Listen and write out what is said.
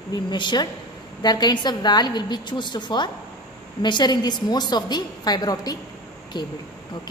We measured. That kinds of value will be chosen for measuring these modes of the fiber optic cable. Okay.